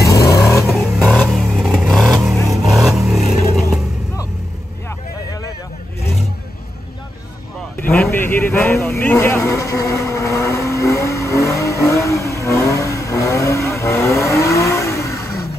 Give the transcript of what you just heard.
Yeah, that bitch hit his ass on kneecap.